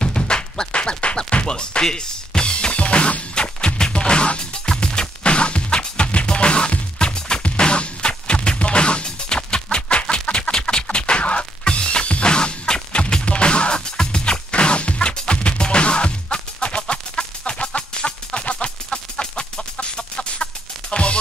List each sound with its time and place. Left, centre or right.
0.0 s music: left
10.2 s a sound: left
10.5 s music: left